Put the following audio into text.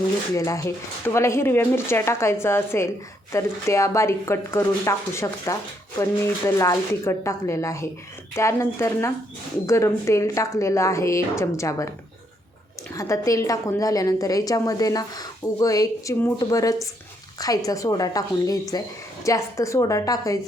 घेतलेला आहे. तुम्हाला हिरव्या मिरच्या टाकायचं असेल तर त्या बारीक कट करून टाकू शकता, पण मी इथं लाल तिखट टाकलेलं आहे. त्यानंतर ना गरम तेल टाकलेलं आहे एक चमचाभर. आता तेल टाकून झाल्यानंतर याच्यामध्ये ना उगं एक चिमूटभरच खायचा सोडा टाकून घ्यायचा आहे. जास्त सोडा टाकायचा.